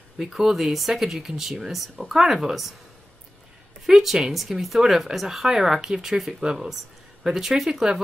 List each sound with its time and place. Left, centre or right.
0.2 s speech: centre
3.8 s speech: centre